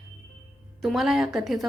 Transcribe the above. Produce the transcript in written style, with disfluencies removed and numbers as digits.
तुम्हाला या कथेचा